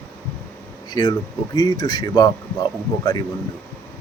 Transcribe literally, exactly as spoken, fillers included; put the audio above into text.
সে হলো প্রকৃত সেবক বা উপকারী বন্ধু।